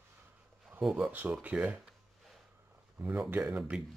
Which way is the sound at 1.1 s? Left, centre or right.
Right.